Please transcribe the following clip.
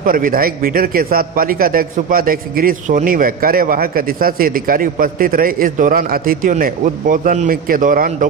पर विधायक भींडर के साथ पालिका अध्यक्ष, उपाध्यक्ष गिरीश सोनी व कार्यवाहक अधिशासी अधिकारी उपस्थित रहे। इस दौरान अतिथियों ने उद्बोधन के दौरान डॉ.